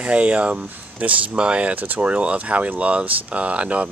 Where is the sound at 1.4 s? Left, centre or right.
Right.